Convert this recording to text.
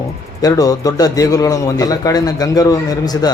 ಎರಡು ದೊಡ್ಡ ದೇಗುಲಗಳನ್ನು ಹೊಂದಿದೆ. ತಲಕಾಡಿನ ಗಂಗರು ನಿರ್ಮಿಸಿದ.